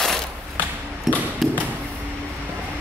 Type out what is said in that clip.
(no speech)